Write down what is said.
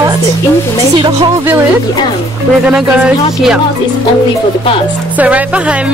To see the whole village, we're gonna go here. Is only for the bus. So right behind